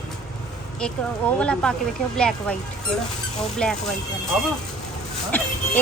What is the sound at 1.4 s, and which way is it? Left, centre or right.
Speech, centre.